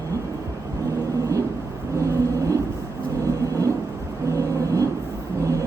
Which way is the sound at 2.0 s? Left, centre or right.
Right.